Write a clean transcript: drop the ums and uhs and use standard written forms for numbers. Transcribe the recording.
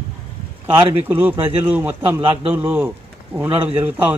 కార్మికులు, ప్రజలు మొత్తం లాక్డౌన్లో ఉండడం జరుగుతూ ఉంది.